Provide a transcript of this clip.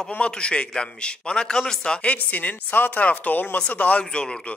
Kapama tuşu eklenmiş. Bana kalırsa hepsinin sağ tarafta olması daha güzel olurdu.